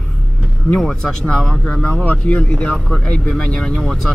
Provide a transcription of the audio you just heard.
8-asnál van különben, valaki jön ide, akkor egyből menjen a 8-as.